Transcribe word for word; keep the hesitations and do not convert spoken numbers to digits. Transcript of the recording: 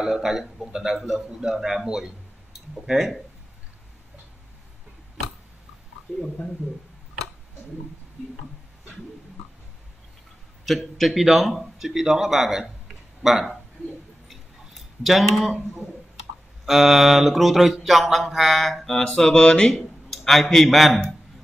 លើថាយើងកំពុងតែនៅលើ folder ណាមួយ។ OK ចុច open គ្រូ។ ចុចចុចពីរដងចុចពីរដងបាទហើយបាទអញ្ចឹងអឺលោកគ្រូត្រូវចង់ដឹងថា server នេះ I P ប៉ុន្មាន?